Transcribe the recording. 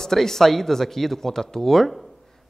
As três saídas aqui do contator.